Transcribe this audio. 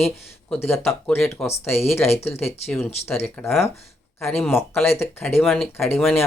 కొద్దిగా తక్కువ రేటుకి వస్తాయి, రైతులు తెచ్చి ఉంచుతారు ఇక్కడ. కానీ మొక్కలు అయితే కడివని.